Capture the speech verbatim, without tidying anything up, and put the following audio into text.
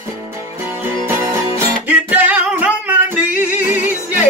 Get down on my knees, yeah.